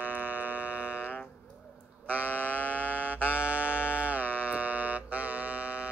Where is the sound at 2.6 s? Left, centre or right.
Left.